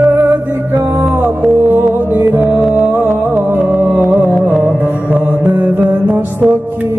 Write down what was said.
Δικά μου όνειρα ανέβαινα στο.